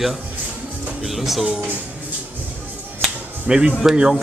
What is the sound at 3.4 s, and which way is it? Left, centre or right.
Speech, centre.